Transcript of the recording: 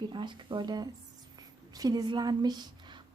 Bir aşk, böyle filizlenmiş.